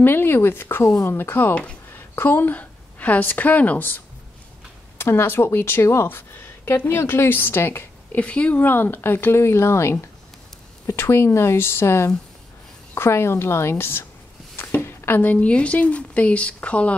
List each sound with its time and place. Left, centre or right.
0.0 s speech: left
1.5 s speech: left
1.9 s a woman's voice: left
4.9 s speech: left
8.2 s speech: left
8.6 s speech: left
14.6 s a sound: left
15.2 s speech: left